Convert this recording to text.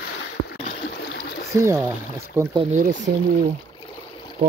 Sim, ó, as pantaneiras sendo